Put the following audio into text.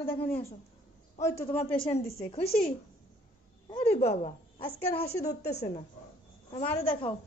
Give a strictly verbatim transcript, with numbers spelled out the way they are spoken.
দেখা নিয়ে আসো। ওই তো তোমার পেশেন্ট দিছে, খুশি? আরে বাবা, আজকে আর হাসি ধরতেছে না। আমারে দেখাও।